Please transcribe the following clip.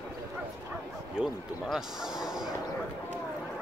Yun, tumaas.